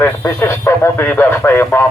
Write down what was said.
বিশিষ্ট মুদি ব্যবসায়ী।